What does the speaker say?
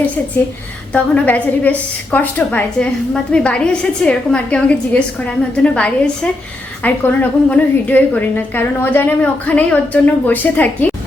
এসেছি, তখন ও বেচারি বেশ কষ্ট পায় যে মা তুমি বাড়ি এসেছে, এরকম আর কি আমাকে জিজ্ঞেস করে। আমি ওর জন্য বাড়ি এসে আর কোনো রকম কোনো ভিডিওই করি না, কারণ ও জানে আমি ওখানেই ওর জন্য বসে থাকি।